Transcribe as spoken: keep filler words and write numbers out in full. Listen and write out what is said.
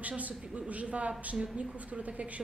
W książce używa przymiotników, które tak jak się